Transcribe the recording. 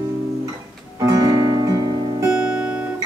(no speech)